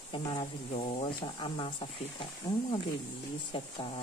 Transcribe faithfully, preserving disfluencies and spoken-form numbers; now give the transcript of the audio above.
É maravilhosa, a massa fica uma delícia, tá?